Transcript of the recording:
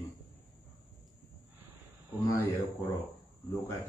Coma yɛrɛ kɔrɔ.